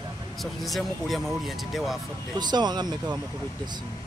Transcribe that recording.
So nzizeemu kuwulira mawulire nti Deo afudde. Ku ssaawa nga mmeka bamukubidde essimu?